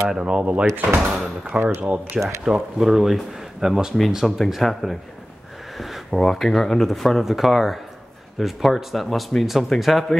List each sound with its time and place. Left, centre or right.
0.2 s speech: right
0.7 s speech: right
1.1 s speech: centre
1.6 s speech: right
2.1 s speech: centre
5.8 s a sound: centre
6.2 s speech: centre